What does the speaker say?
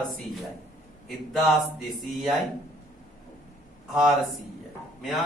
400යි. 1200යි 400යි. මෙයා.